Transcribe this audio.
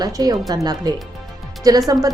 मोलाचे योगदान लाभले. जलसंपदा.